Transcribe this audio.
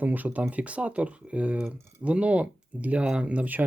Тому що там фіксатор, воно для навчального.